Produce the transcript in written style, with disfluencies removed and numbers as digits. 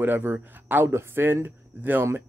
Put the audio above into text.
Whatever. I'll defend them.